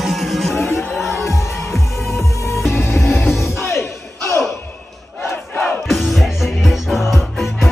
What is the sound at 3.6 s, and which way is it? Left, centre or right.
Battle cry, left.